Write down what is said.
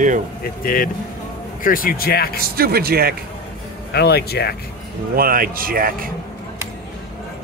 You. It did. Curse you, Jack. Stupid Jack. I don't like Jack. One-eyed Jack.